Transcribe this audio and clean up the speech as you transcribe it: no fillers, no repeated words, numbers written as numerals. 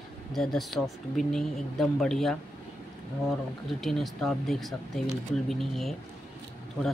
ज़्यादा सॉफ्ट भी नहीं, एकदम बढ़िया। और ग्रिटीनेस तो आप देख सकते हैं बिल्कुल भी नहीं है। थोड़ा।